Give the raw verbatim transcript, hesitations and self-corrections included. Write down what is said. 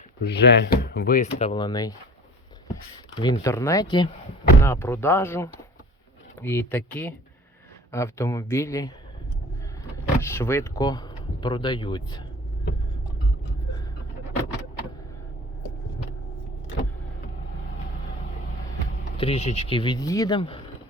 Вже виставлений в інтернеті на продажу. І такі автомобілі швидко продаються. Трішечки від'їдемо.